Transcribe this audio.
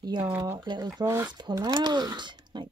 Your little drawers pull out like